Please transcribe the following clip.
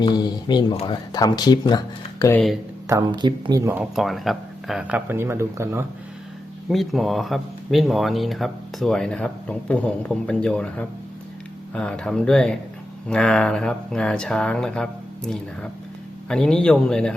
มีมีดหมอทำคลิปนะก็เลยทำคลิปมีดหมอก่อนนะครับครับวันนี้มาดูกันเนาะ มีดหมอครับมีดหมออันนี้นะครับ สวยนะครับ หลวงปู่หงส์พรหมปัญโยนะครับ ทำด้วยงานะครับ งาช้างนะครับนี่นะครับ อันนี้นิยมเลยนะ